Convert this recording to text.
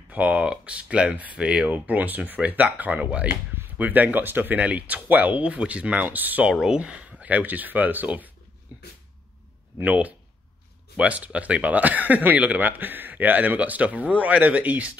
Parks, Glenfield, Braunstone Frith, that kind of way. We've then got stuff in LE12, which is Mount Sorrel, okay, which is further sort of north west. I have to think about that when you look at the map. Yeah, and then we've got stuff right over east